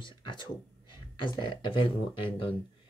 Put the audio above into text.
At all, as the event will end on.